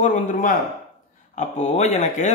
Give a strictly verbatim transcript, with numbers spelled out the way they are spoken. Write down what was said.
வந்துருமா? அப்போது எனக்கு.